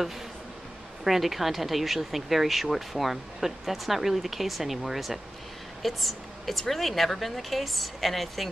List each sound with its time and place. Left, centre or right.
1.0 s a woman's voice: centre